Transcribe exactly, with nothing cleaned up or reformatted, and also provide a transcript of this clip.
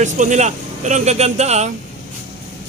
Po nila. Pero ang gaganda ah.